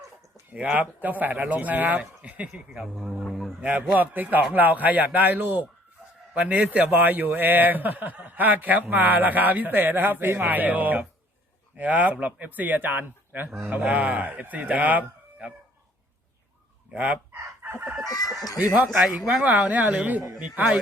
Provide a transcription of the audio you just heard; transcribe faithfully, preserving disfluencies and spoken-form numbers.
นี่ครับ เจ้าแฝดนรกนะครับ ครับ เนี่ยพวก TikTok ของเราใครอยากได้ลูก วันนี้เสี่ยบอยอยู่เอง ถ้าแคปมาราคาพิเศษนะครับ ปีใหม่อยู่ ครับ นี่ครับ สำหรับ FC อาจารย์นะครับผม ได้ FC อาจารย์ ครับ ครับ ครับ มีพ่อไก่อีกบ้างเปล่าเนี่ยหรือมี มี อ่ะ